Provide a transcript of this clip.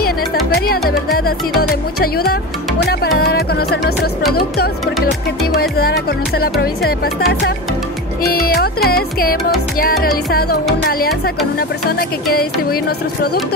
En esta feria de verdad ha sido de mucha ayuda, una para dar a conocer nuestros productos, porque el objetivo es dar a conocer la provincia de Pastaza, y otra es que hemos ya realizado una alianza con una persona que quiere distribuir nuestros productos.